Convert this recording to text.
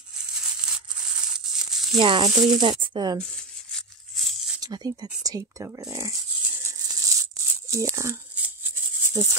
Yeah, I believe that's the, I think that's taped over there. Yeah. This